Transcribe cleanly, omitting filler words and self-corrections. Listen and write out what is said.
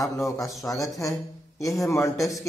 आप लोगों का स्वागत है। यह है मॉन्टेक्स की।